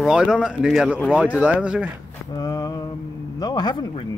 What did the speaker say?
Ride on it? And you had a little ride today on this? No, I haven't ridden.